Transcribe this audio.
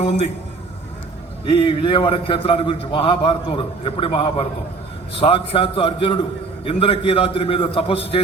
ఉంది ఈ విజయవాడ క్షేత్రాన్ని గురించి మహాభారతంలో. ఎప్పుడు మహాభారతం? సాక్షాత్తు అర్జునుడు ఇంద్రకీలాద్రి మీద తపస్సు.